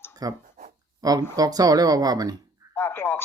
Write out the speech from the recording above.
ครับ ออกเช้าเลยบ่พ่อบัดนี้ ไปออก